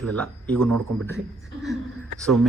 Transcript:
ಇಲ್ಲ, ಈಗ ನೋಡ್ಕೊಂಡ್ಬಿಡ್ರಿ. ಸೊ.